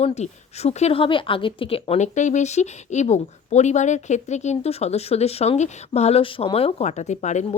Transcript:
জীবনটি সুখের হবে আগের থেকে অনেকটাই বেশি এবং পরিবারের ক্ষেত্রে কিন্তু সদস্যদের সঙ্গে ভালো সময়ও কাটাতে পারেন।